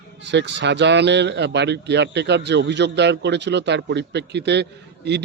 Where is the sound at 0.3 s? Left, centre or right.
Right.